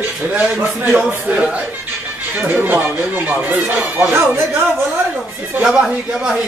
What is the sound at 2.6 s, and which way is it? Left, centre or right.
Speech, right.